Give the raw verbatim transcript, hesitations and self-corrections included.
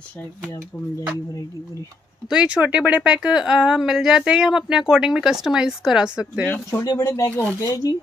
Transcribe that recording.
इस टाइप की आपको मिल जाएगी वैरायटी पूरी। तो ये छोटे बड़े पैक आ, मिल जाते हैं या हम अपने अकॉर्डिंग भी कस्टमाइज करा सकते हैं? ये छोटे बड़े पैक होते हैं जी।